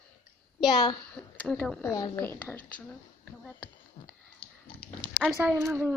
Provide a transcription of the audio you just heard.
Yeah. I don't really pay attention to it. I'm sorry, I'm moving.